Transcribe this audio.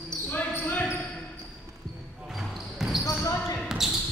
Swing, swing.